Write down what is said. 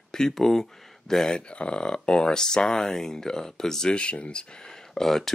People that are assigned positions to